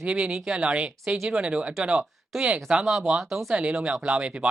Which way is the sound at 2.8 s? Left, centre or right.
Centre.